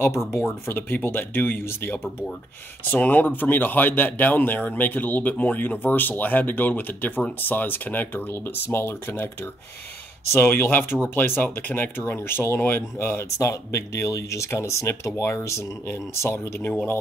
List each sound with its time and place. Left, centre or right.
0.4 s speech: left
10.3 s speech: left
13.4 s speech: left